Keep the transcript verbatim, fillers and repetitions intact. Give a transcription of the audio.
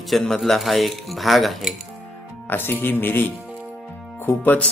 किचनमधला हा एक भाग आहे. अशी ही मिरी खूपच.